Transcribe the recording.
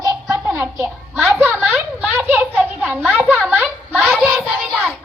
एक पथनाट्य. माझा मान माझे संविधान, माझा मान माझे संविधान.